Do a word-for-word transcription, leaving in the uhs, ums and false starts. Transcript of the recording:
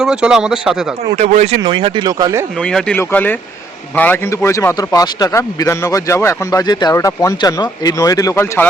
চলো আমাদের সাথে থাকো। উঠে পড়েছি নৈহাটি লোকালে। নৈহাটি লোকালে ভাড়া কিন্তু পড়েছে মাত্র পাঁচ টাকা। বিধাননগর যাবো। এখন বাজে তেরোটা পঞ্চান্ন। এই নৈহাটি লোকাল ছাড়া।